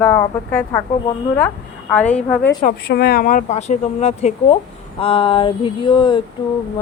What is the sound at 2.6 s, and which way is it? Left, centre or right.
Speech, left.